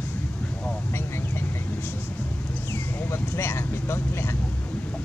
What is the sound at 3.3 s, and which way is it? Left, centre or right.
Speech, left.